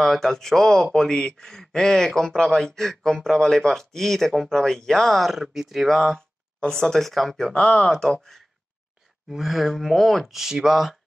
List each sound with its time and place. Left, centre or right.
0.0 s a man's voice: centre
5.1 s speech: centre
6.7 s speech: centre
7.0 s speech: centre
7.3 s speech: centre
9.4 s speech: centre